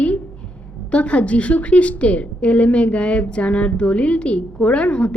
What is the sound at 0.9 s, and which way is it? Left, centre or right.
A woman's voice, left.